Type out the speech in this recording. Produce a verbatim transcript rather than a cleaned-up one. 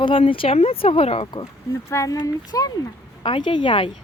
Була нечемна цього року? Напевно, нечемна. Ай-яй-яй.